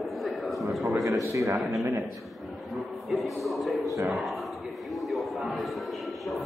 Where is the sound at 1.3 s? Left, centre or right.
Right.